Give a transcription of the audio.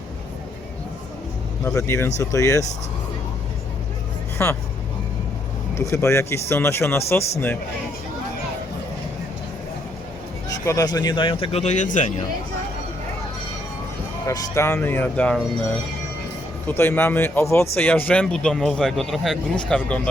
Nawet nie wiem, co to jest. Ha! Tu chyba jakieś są nasiona sosny. Szkoda, że nie dają tego do jedzenia. Kasztany jadalne. Tutaj mamy owoce jarzębu domowego. Trochę jak gruszka wygląda.